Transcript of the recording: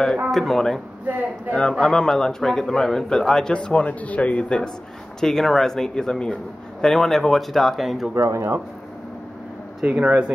Good morning. I'm on my lunch break at the moment, but I just wanted to show you this. Tegan Arazni is a mutant. If anyone ever watched Dark Angel growing up, Tegan Arazni